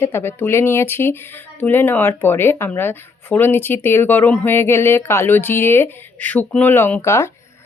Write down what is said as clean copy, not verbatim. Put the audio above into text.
তারপরে তুলে নিয়েছি। তুলে নেওয়ার পরে আমরা ফোড়ন দিচ্ছি। তেল গরম হয়ে গেলে কালো জিরে, শুকনো লঙ্কা।